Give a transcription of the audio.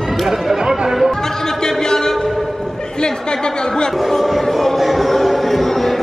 Kan iemand campje halen? Flins, kan je campje halen? Boeia.